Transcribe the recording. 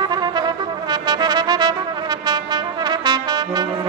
(no speech)